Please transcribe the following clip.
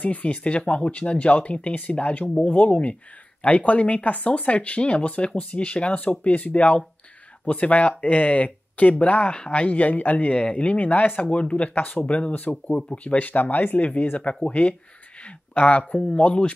Enfim, esteja com uma rotina de alta intensidade e um bom volume. Aí com a alimentação certinha, você vai conseguir chegar no seu peso ideal. Você vai quebrar aí, eliminar essa gordura que está sobrando no seu corpo, que vai te dar mais leveza para correr. Com um módulo de